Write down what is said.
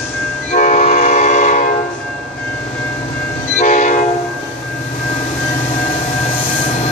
(no speech)